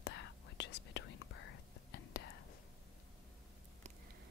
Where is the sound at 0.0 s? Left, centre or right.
Left.